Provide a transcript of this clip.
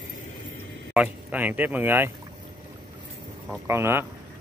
Rồi, có hàng tiếp mọi người ơi. Một con nữa.